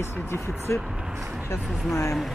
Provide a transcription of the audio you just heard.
Если дефицит, сейчас узнаем.